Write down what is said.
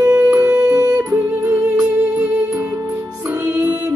Sino.